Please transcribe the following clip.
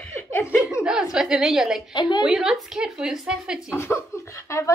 And then that was what, and then you're like, were you not scared for your safety? I